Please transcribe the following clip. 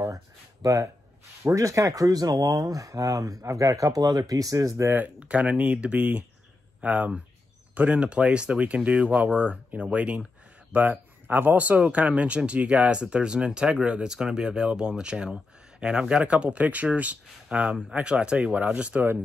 But we're just kind of cruising along. I've got a couple other pieces that kind of need to be put into place that we can do while we're, you know, waiting. But I've also kind of mentioned to you guys that there's an Entegra that's going to be available on the channel. And I've got a couple pictures. Actually, I tell you what, I'll just throw it.